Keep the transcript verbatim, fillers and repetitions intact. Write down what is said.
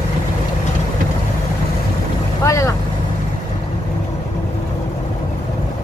Olha lá.